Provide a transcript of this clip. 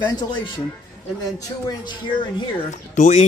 Ventilation, and then 2 inch here and here. 2.